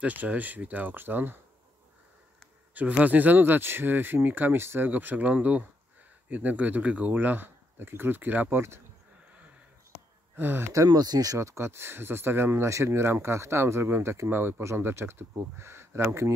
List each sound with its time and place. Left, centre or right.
0.0 s speech: centre
2.7 s speech: centre
10.3 s speech: right
10.9 s speech: right
11.3 s speech: right